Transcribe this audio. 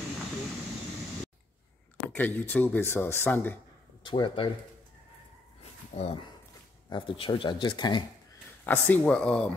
Okay, YouTube, it's Sunday, 12:30. After church, I just came. I see what